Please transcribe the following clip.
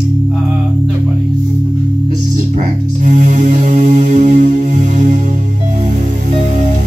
Nobody. This is just practice.